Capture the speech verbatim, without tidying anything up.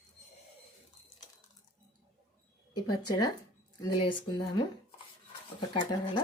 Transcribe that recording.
ఈ పచ్చడి ఇందులో వేసుకుందాము ఒక కటోరలో.